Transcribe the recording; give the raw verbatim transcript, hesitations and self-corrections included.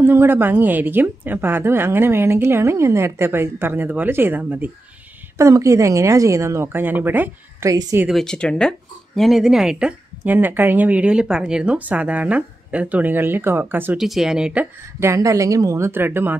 ഒന്നും കൂടെ ഭംഗിയായിരിക്കും. അപ്പോൾ അത് അങ്ങനെ വേണമെങ്കിലാണ് ഞാൻ നേരത്തെ പറഞ്ഞതുപോലെ ചെയ്താൽ മതി. അപ്പോൾ നമുക്ക് ഇതെങ്ങനെയാണ് ചെയ്യുന്നതെന്ന് നോക്കാം. ഞാനിവിടെ ട്രേസ് ചെയ്ത് വെച്ചിട്ടുണ്ട്. ഞാൻ ഇതിനായിട്ട് ഞാൻ കഴിഞ്ഞ വീഡിയോയിൽ പറഞ്ഞിരുന്നു, സാധാരണ തുണികളിൽ കസൂറ്റി ചെയ്യാനായിട്ട് രണ്ടല്ലെങ്കിൽ മൂന്ന് ത്രെഡ് മാത്രം.